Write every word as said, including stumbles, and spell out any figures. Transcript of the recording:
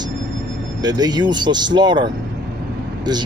that they use for slaughter. This